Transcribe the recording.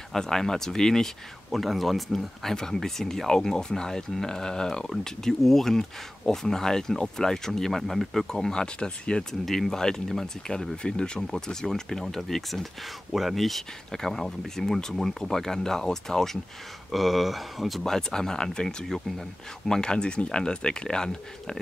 Als einmal zu wenig. Und ansonsten einfach ein bisschen die Augen offen halten und die Ohren offen halten, ob vielleicht schon jemand mal mitbekommen hat, dass hier jetzt in dem Wald, in dem man sich gerade befindet, schon Prozessionsspinner unterwegs sind oder nicht. Da kann man auch so ein bisschen Mund-zu-Mund-Propaganda austauschen. Und sobald es einmal anfängt zu jucken, dann, und man kann sich nicht anders erklären, dann